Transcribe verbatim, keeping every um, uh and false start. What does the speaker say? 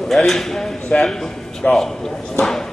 Ready, set, go.